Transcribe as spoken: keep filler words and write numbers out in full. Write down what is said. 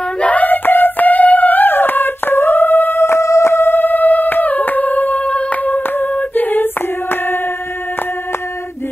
Nageze iwacu disi we.